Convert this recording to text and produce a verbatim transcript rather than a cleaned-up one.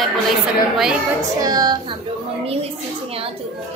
बोलाइसक्नु भएको छ। हाम्रो मम्मी यस्तो छ यहाँ।